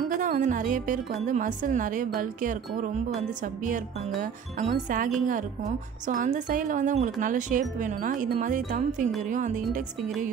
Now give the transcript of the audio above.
அங்கே தான் வந்து நிறைய பேருக்கு வந்து மசில் நிறைய பல்கியாக இருக்கும், ரொம்ப வந்து சப்பியாக இருப்பாங்க, அங்கே வந்து சாகிங்காக இருக்கும். ஸோ அந்த சைடில் வந்து உங்களுக்கு நல்ல ஷேப் வேணும்னா இந்த மாதிரி தம் ஃபிங்கரையும் அந்த இண்டெக்ஸ் ஃபிங்கரையும்.